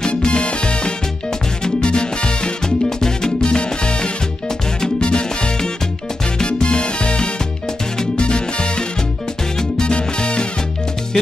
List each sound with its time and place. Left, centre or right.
0.0 s music: left
3.4 s salsa music: left
4.8 s music: left
8.2 s salsa music: left
9.6 s music: left